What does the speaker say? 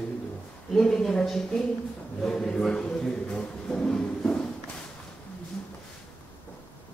Лебедева 4, Лебедева 4, дом 39.